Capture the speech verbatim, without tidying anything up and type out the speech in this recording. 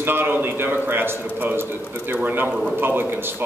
Not only Democrats that opposed it, but there were a number of Republicans.